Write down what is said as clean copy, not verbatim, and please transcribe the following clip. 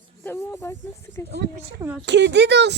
Tavuğa bak nasıl kaçıyor. Kedi dostu.